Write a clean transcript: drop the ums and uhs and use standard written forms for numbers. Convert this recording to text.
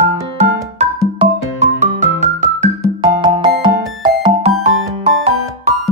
(no speech)